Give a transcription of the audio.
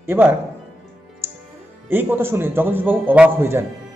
এবার এই কথা শুনে জগদীশবাবু অবাক হয়ে যান।